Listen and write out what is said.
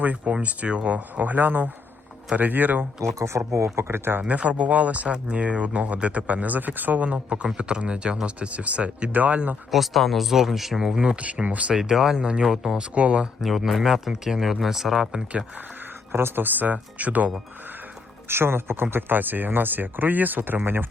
Повністю його оглянув, перевірив. Лакофарбове покриття не фарбувалося, ні одного ДТП не зафіксовано. По комп'ютерній діагностиці все ідеально. По стану зовнішньому, внутрішньому все ідеально, ні одного скола, ні одної м'ятинки, ні одної царапинки. Просто все чудово. Що у нас по комплектації? У нас є круїз, утримання в